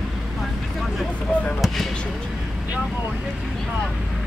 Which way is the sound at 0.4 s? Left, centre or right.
Centre.